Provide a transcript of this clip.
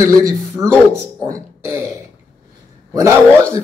The lady floats on air. When I watched the